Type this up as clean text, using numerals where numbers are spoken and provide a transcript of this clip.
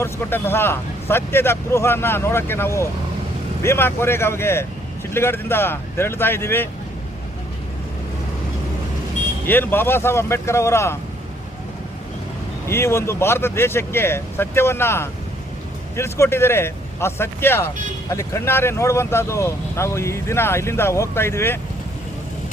ತೋರಿಸ್ಕೊಟ್ಟಂತಹ ಸತ್ಯದ ಕುರುಹನ್ನು ನೋಡೋಕ್ಕೆ ನಾವು ಭೀಮಾ ಕೋರೆಗಾವ್ಗೆ ಶಿಡ್ಲಘಟ್ಟದಿಂದ ತೆರಳುತ್ತಾ ಇದ್ದೀವಿ. ಏನು ಬಾಬಾ ಸಾಹೇಬ್ ಅಂಬೇಡ್ಕರ್ ಅವರ ಈ ಒಂದು ಭಾರತ ದೇಶಕ್ಕೆ ಸತ್ಯವನ್ನು ತಿಳಿಸ್ಕೊಟ್ಟಿದ್ದಾರೆ, ಆ ಸತ್ಯ ಅಲ್ಲಿ ಕಣ್ಣಾರೆ ನೋಡುವಂಥದ್ದು ನಾವು ಈ ದಿನ ಇಲ್ಲಿಂದ ಹೋಗ್ತಾ ಇದ್ದೀವಿ.